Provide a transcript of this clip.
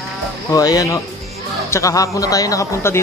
Oh, ayan oh. Tsaka hapon na tayo nakapunta dito.